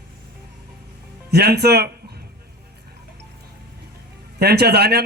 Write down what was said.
यांच्या जाण्या.